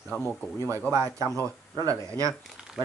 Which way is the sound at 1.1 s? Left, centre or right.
Right.